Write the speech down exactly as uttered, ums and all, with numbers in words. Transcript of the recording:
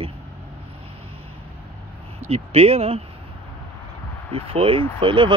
ipê, né? E foi, foi levando.